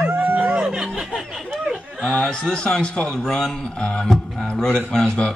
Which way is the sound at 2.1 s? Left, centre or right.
Left.